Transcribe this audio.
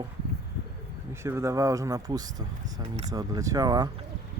Mi się wydawało, że na pusto samica odleciała.